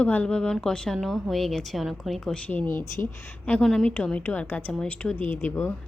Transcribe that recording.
ভালোভাবে কষানো হয়ে গেছে, অনেকক্ষণই কষিয়ে নিয়েছি। এখন আমি টমেটো আর কাঁচামরিচটাও দিয়ে দিব।